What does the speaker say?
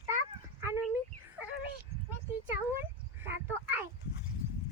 आणि मी तिच्याहून जातो आहे.